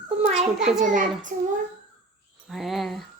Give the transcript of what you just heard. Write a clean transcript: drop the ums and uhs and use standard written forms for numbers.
ছুটতে চলে গেল। হ্যাঁ।